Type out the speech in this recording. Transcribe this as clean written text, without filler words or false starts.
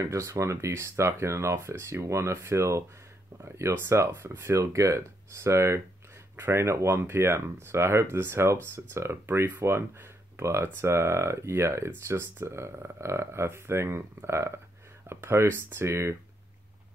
Just want to be stuck in an office. You want to feel yourself and feel good. So train at 1 p.m. So I hope this helps. It's a brief one, but yeah, it's just a thing, a post to